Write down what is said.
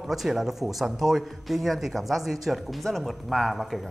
Nó chỉ là được phủ sần thôi. Tuy nhiên thì cảm giác di trượt cũng rất là mượt mà và kể cả.